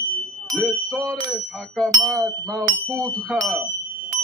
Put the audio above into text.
לצורך הקמת מלכותך.